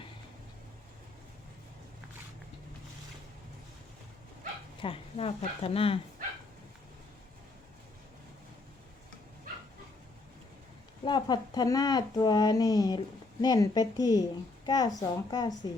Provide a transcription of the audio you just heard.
ค่ะลาวพัฒนา ลาวพัฒนาตัวนี้เน้นไปที่9294